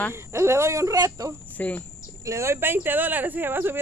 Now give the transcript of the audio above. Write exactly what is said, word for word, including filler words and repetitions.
Le doy un reto. Sí. Le doy veinte dólares y se va a subir.